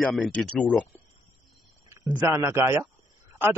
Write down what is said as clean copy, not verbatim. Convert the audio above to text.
Parliament dzulo, dzana kaya.